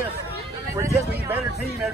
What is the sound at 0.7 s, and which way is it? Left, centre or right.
Speech, centre.